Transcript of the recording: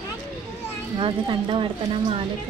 അത് കണ്ട പാടത്തന്നെ ആ മാലൊക്കെ.